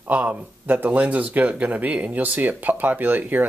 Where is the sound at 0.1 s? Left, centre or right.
Right.